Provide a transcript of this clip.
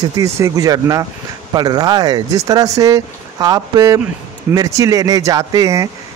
स्थिति से गुजरना पड़ रहा है। जिस तरह से आप मिर्ची लेने जाते हैं।